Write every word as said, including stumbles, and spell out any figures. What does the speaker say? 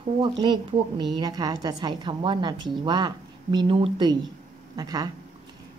พวกเลขพวกนี้นะคะ จะใช้คำว่านาทีว่า minuty นะคะ